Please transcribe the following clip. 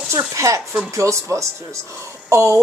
Walter Peck from Ghostbusters. Oh.